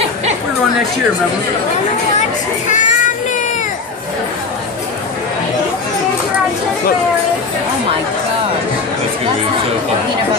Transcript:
We're going next year, remember? Look. Oh my gosh. That's gonna be so fun.